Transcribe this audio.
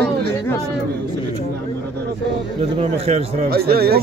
لا دابا ما خيرش راه.